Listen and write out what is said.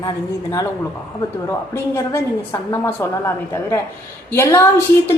பண்ணாதீங்க, இதனால் உங்களுக்கு ஆபத்து வரும் அப்படிங்கிறத நீங்கள் சன்னமாக சொல்லலாமே தவிர எல்லா விஷயத்துலையும்.